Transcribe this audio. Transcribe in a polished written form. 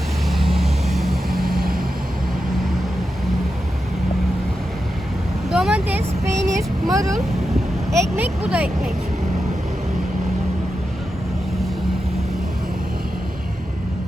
Domates, peynir, marul, ekmek, bu da ekmek.